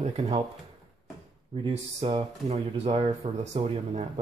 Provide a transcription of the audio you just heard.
It can help reduce, you know, your desire for the sodium and that.